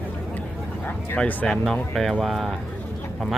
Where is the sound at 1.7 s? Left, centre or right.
Centre.